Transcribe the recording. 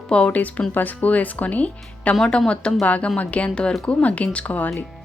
పావు tea spoon పసుపు వేసుకొని టమోటా మొత్తం బాగా మగ్గేంత వరకు మగ్గించుకోవాలి.